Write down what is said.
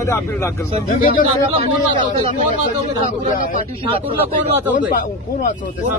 Appeal दाखल करू. ठाकूरला कोण वाचवतंय? कोण वाचवतंय ठाकूरला? ठाकूरला कोण वाचवतंय? कोण वाचवतंय?